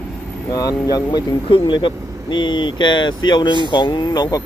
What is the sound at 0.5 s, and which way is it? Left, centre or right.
Speech, left.